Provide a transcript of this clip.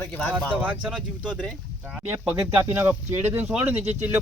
કે વાઘ તો વાઘ શેનો જીવતો જ રે. બે પગ જ કાપી નાખો, ચેડે થઈને છોડે ને જે ચેલ્લો.